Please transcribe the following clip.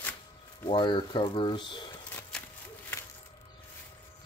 Wire covers.